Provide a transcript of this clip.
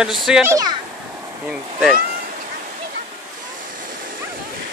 Inte.